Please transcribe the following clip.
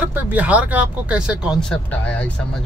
पे बिहार का आपको कैसे कॉन्सेप्ट आया ये समझ?